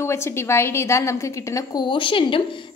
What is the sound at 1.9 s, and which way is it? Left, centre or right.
Speech, left.